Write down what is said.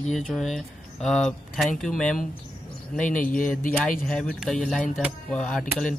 ये जो है thank you ma'am, नहीं, ये दी eyes have it का ये लाइन था आर्टिकल इन।